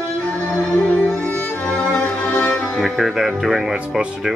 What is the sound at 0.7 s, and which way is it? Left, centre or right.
Music, left.